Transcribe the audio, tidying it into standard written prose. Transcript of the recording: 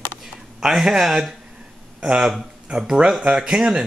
I had a Canon.